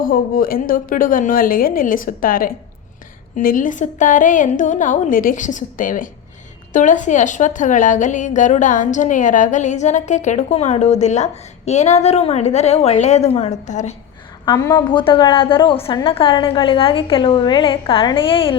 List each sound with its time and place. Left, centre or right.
0.0 s a woman's voice: left
14.4 s a woman's voice: centre